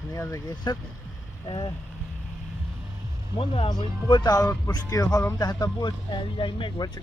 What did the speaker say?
Az egészet. Mondanám, hogy bolt állott most ki a halom, de hát a bolt elvileg megvan, csak.